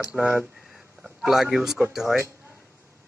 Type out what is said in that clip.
আপনার plug use করতে হয়।